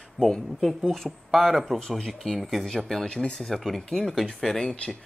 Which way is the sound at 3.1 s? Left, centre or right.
Left.